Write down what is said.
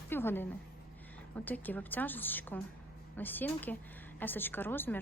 Півгодини. Отакі в обтяжечку лосінки, есочка розмір.